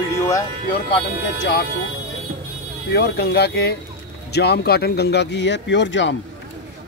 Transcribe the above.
Video है। Pure cotton के 4 suit, pure Ganga के, जाम कॉटन गंगा की है, प्योर जाम।